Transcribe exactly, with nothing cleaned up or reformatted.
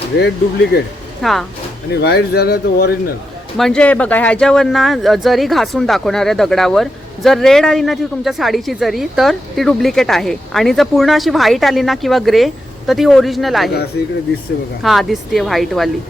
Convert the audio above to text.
Red duplicate हा. आणि white झालं तर ओरिजिनल. म्हणजे बघा, ह्याच्यावर ना जरी घासून दाखवणार आहे दगडावर. जर रेड आली ना ती तुमच्या साडीची जरी, तर ती डुप्लिकेट आहे आणि जर पूर्ण अशी व्हाईट आली ना किंवा ग्रे, तर ती ओरिजिनल आहे. असं इकडे दिसते बघा. हा, दिसते व्हाईट वाली.